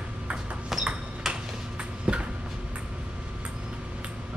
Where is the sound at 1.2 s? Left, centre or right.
Centre.